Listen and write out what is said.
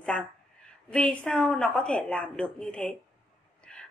Rằng vì sao nó có thể làm được như thế.